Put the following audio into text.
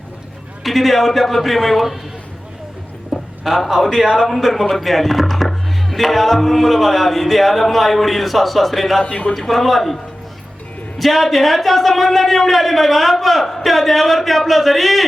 किती देहावरती आपलं प्रेम आहे व? हा, अहो देहाला म्हणून धर्मपत्नी आली, देहाला म्हणून मुलं बाळ आली, देहाला म्हणून आई वडील, सासू सासरे, नाती गोती कोणामुळे आली? ज्या देहाच्या संबंधाने एवढी आली माय बाप, त्या देहावरती आपलं जरी.